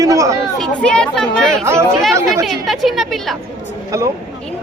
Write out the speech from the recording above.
6 years అమ్మాయి, 6 years అంటే ఎంత చిన్న పిల్ల. హలో.